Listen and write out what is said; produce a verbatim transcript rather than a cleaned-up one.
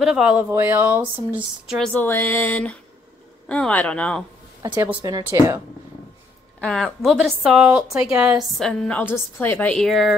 Bit of olive oil, so I'm just drizzling, oh, I don't know, a tablespoon or two. Uh, a little bit of salt, I guess, and I'll just play it by ear.